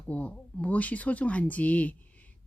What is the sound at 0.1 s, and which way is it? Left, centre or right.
Speech, left.